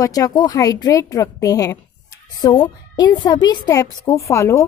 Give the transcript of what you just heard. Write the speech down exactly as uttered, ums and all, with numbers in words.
त्वचा को हाइड्रेट रखते हैं। सो, इन सभी स्टेप्स को फॉलो।